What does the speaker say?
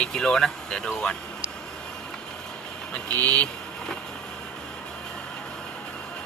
กิโลนะ เดี๋ยวดูก่อน เมื่อกี้